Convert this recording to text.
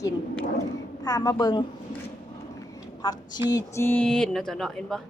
กิน พามาเบิง ผักชีจีนเนาะจ้ะเนาะเห็นบ่